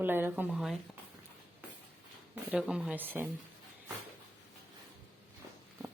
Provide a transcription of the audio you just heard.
এরকম হয়, এরকম হয় সেম।